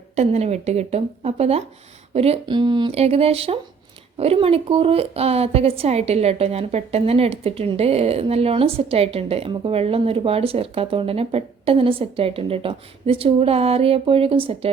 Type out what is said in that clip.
പെട്ടെന്ന് തന്നെ വിട്ട് കിട്ടും. അപ്പോൾ അതാ ഒരു ഏകദേശം ഒരു മണിക്കൂർ തികച്ചായിട്ടില്ല കേട്ടോ. ഞാൻ പെട്ടെന്ന് തന്നെ എടുത്തിട്ടുണ്ട്. നല്ലോണം സെറ്റായിട്ടുണ്ട്. നമുക്ക് വെള്ളമൊന്നും ഒരുപാട് ചേർക്കാത്തതുകൊണ്ട് തന്നെ പെട്ടെന്ന് തന്നെ സെറ്റായിട്ടുണ്ട് കേട്ടോ. ഇത് ചൂടാറിയപ്പോഴേക്കും സെറ്റായി.